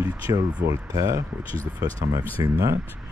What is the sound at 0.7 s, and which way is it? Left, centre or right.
Speech, right.